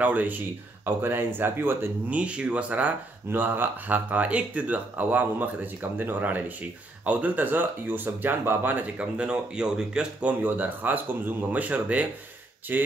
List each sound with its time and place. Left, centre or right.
0.0 s speech: centre
10.4 s speech: right